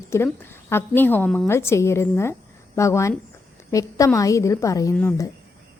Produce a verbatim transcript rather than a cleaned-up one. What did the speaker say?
ഒരിക്കലും അഗ്നിഹോമങ്ങൾ ചെയ്യരുതെന്ന് ഭഗവാൻ വ്യക്തമായി ഇതിൽ പറയുന്നുണ്ട്.